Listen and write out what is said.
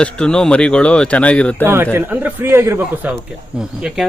ಅಷ್ಟು ಮರಿಗಳು ಚೆನ್ನಾಗಿರುತ್ತೆ ಅಂತ. ಅಂದ್ರೆ ಫ್ರೀ ಆಗಿರ್ಬೇಕು ಸರ್ ಅವಕ್ಕೆ. ಯಾಕೆಂದ್ರೆ.